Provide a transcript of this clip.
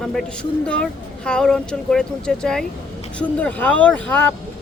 আমরা একটি সুন্দর হাওর অঞ্চল গড়ে তুলতে চাই, সুন্দর হাওর হাব।